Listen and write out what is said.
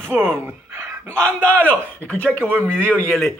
¡Pum! ¡Mándalo! Escuchá qué buen video y el